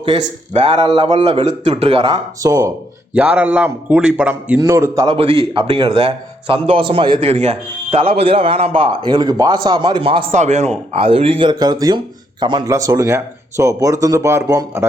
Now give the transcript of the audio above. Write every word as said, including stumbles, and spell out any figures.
லோகேஷ் வேற லெவலில் வெளுத்து விட்டுருக்காராம். ஸோ யாரெல்லாம் கூலி படம் இன்னொரு தளபதி அப்படிங்கிறத சந்தோஷமாக ஏற்றுக்கிறீங்க? தளபதியெல்லாம் வேணாம்பா, எங்களுக்கு பாஷா மாதிரி மாசா வேணும் அப்படிங்கிற கருத்தையும் கமெண்ட்ல சொல்லுங்கள். ஸோ பொறுத்து வந்து பார்ப்போம்.